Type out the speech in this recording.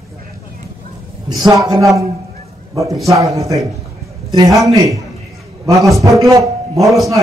Sa kanam bat sa ka kerteng. Te hang ni ba ka Sport Club Mawlasnai.